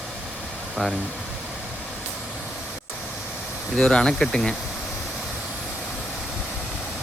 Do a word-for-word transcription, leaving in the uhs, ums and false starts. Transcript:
பாருங்கள், இது ஒரு அணைக்கட்டுங்க.